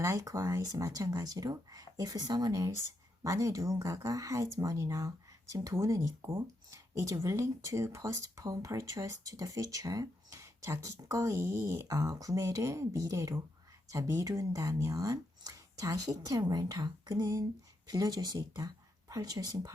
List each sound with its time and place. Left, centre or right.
0.0 s speech: right
18.3 s speech: right